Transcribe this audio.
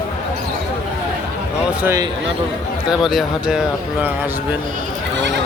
অবশ্যই নাটোর তেবাড়িয়া হাটে আপনারা আসবেন এবং।